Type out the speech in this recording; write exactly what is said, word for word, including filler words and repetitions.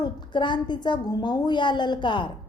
उत्क्रांतीचा घुमवू या ललकार.